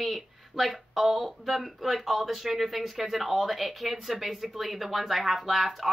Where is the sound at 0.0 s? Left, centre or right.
Centre.